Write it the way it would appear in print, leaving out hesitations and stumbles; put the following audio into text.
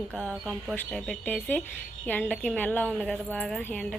ఇంకా కంపోస్ట్ అవి పెట్టేసి ఎండకి మెల్ల ఉంది కదా బాగా ఎండ.